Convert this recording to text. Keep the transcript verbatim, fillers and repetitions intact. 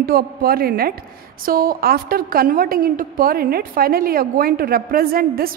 Into a per unit. So after converting into per unit, finally you are going to represent this.